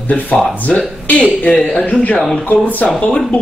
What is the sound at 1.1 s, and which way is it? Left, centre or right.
Speech, left.